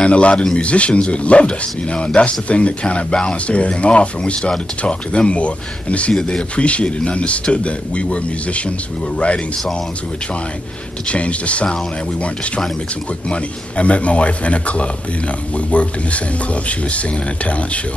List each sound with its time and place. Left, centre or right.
0.0 s a man's voice: left
6.1 s speech: centre
6.5 s a man's voice: left
11.1 s a man's voice: left